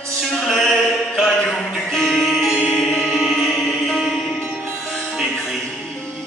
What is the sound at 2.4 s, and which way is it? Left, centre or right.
Music, centre.